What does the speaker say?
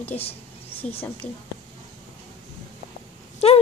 Just see something.